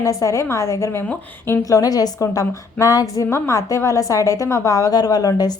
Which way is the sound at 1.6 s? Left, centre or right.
Left.